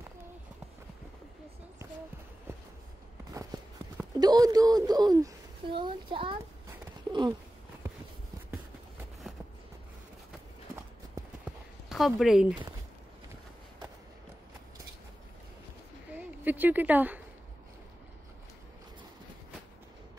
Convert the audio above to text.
Doon, doon, doon. Doon, saan? Oo. Ka-brain. Picture kita.